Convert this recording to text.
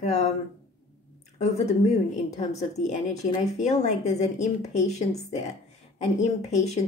over the moon in terms of the energy. And I feel like there's an impatience there, an impatience.